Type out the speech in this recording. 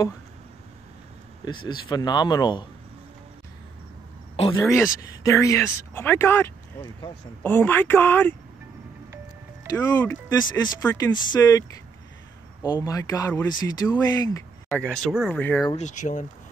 This is phenomenal. Oh, there he is. There he is. Oh my God. Oh, you caught something. Oh my God. Dude, this is freaking sick. Oh my God, what is he doing? All right guys, so we're over here. We're just chilling.